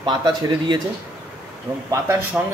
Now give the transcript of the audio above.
পাতা ছেড়ে দিয়েছে এবং পাতার সঙ্গে।